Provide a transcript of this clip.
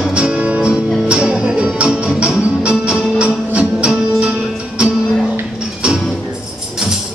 (no speech)